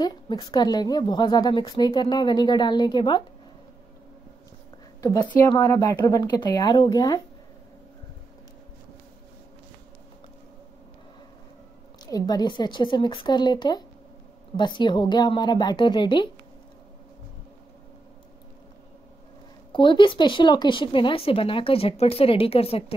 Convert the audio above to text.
Mix कर लेंगे, बहुत ज़्यादा मिक्स नहीं करना है विनेगर डालने के बाद। तो बस ये हमारा बैटर बन के तैयार हो गया है। एक बार इसे अच्छे से मिक्स कर लेते हैं। बस ये हो गया हमारा बैटर रेडी। कोई भी स्पेशल ओकेशन में ना इसे बनाकर झटपट से रेडी कर सकते हैं।